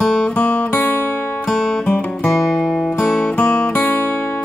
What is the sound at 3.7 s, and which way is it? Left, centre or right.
Music, left.